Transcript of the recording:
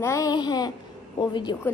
नए हैं वो वीडियो को।